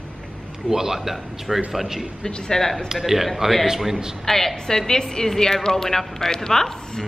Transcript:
Oh, I like that. It's very fudgy. Would you say that was better than Yeah, I think this wins. Okay, so this is the overall winner for both of us.